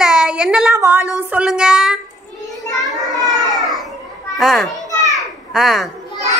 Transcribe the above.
என்னெல்லாம் வாழும் சொல்லுங்க. ஆ ஆ.